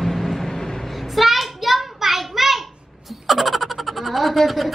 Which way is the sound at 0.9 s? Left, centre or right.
Centre.